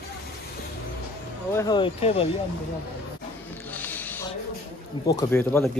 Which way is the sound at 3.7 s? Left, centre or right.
Centre.